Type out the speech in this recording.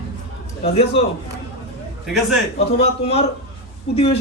রাজি আছো? ঠিক আছে। অথবা তোমার প্রতিবেশী।